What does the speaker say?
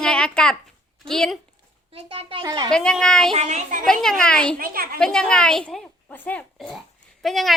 ไงอากาศกิน เป็นยังไง เป็นยังไง เป็นยังไง เป็นยังไง